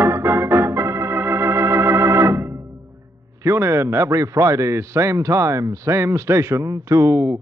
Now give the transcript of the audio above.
Tune in every Friday, same time, same station, to